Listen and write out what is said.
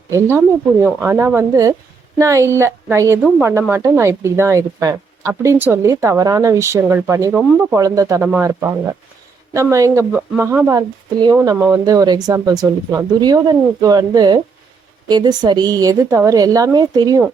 எல்லாமே புரியும். ஆனால் வந்து நான் இல்லை, நான் எதுவும் பண்ண மாட்டேன், நான் இப்படி தான் இருப்பேன் அப்படின்னு சொல்லி தவறான விஷயங்கள் பண்ணி ரொம்ப குழந்தைத்தனமாக இருப்பாங்க. நம்ம எங்கள் மகாபாரதத்துலேயும் நம்ம வந்து ஒரு எக்ஸாம்பிள் சொல்லிக்கலாம். துரியோதனுக்கு வந்து எது சரி எது தவறு எல்லாமே தெரியும்.